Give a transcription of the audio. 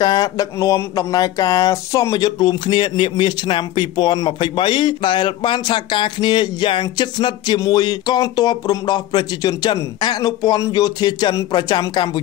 ការដឹកនាំដំណើរការសមយុទ្ធរួមគ្នានាគមាសឆ្នាំ2023 ដែលបានសហការគ្នាយ៉ាងជិតស្និទ្ធជាមួយកងទ័ពរំដោះប្រជាជនចិន អនុព័ន្ធយោធាចិនប្រចាំកម្ពុជា។